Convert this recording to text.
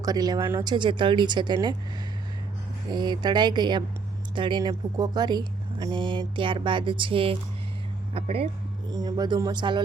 કરી લેવાનો છે. જે તળી છે તેને એ તળાઈ ગયા, તળીને ભૂકો કરી અને ત્યારબાદ છે આપણે બધો મસાલો.